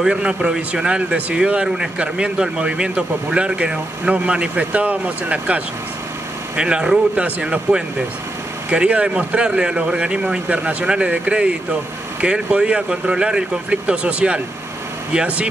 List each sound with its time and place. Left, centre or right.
0.0 s speech: centre